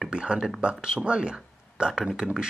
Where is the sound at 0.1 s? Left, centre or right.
Centre.